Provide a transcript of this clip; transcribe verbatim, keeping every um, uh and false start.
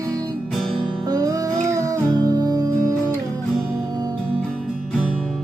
Oh.